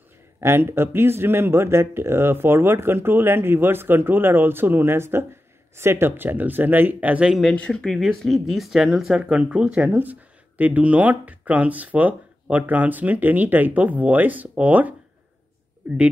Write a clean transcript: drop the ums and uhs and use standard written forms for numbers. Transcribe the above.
And please remember that forward control and reverse control are also known as the setup channels. And as I mentioned previously, these channels are control channels. They do not transfer or transmit any type of voice or data.